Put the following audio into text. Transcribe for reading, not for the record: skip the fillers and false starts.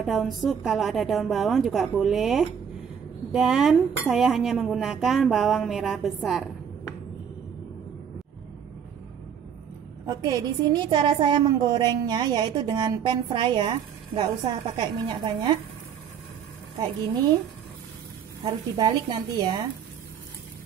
Daun sup, kalau ada daun bawang juga boleh. Dan saya hanya menggunakan bawang merah besar. Oke, di sini cara saya menggorengnya yaitu dengan pan fry ya, nggak usah pakai minyak banyak. Kayak gini, harus dibalik nanti ya.